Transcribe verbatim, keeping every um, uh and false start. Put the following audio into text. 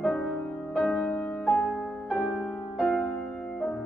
(no speech)